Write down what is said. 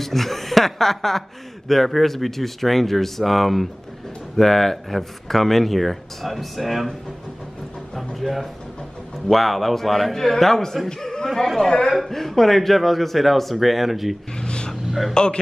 There appears to be two strangers that have come in here. I'm Sam. I'm Jeff. Wow, that was a lot of, that was some, My name's Jeff. I was going to say that was some great energy. Okay.